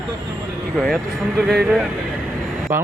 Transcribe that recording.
কি কয়, এত সুন্দর গাড়িটা।